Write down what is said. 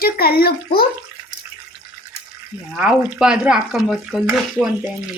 ಕಲ್ಲುಪ್ಪು. ಯಾವ ಉಪ್ಪಾದರೂ ಹಾಕ್ಕೊಬೋದು, ಕಲ್ಲುಪ್ಪು ಅಂತ ಏನಿಲ್ಲ.